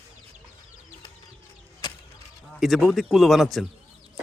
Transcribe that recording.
এই যে বৌদি কুলো বানাচ্ছেন।